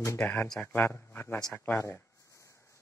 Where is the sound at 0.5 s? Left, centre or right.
Left.